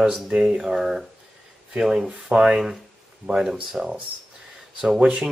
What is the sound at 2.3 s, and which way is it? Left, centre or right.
Speech, right.